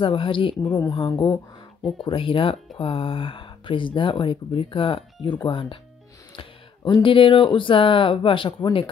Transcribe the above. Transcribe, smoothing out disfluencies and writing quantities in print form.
Uzaba hari muri uwo muhango wo kurahira kwa Perezida wa Repubulika y'u Rwanda. Undi rero uzabasha kuboneka.